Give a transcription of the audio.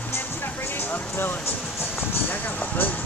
I'm telling you. I got my boots.